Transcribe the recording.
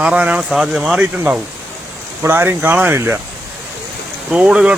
മാറാനാണ് സാധ്യത, മാറിയിട്ടുണ്ടാവും. ഇവിടെ ആരെയും കാണാനില്ല. റോഡുകൾ.